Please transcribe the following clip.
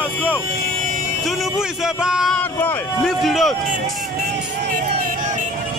Must go. Tinubu is a bad boy. Leave the road.